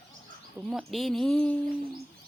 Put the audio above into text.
Puas muaj dib ne?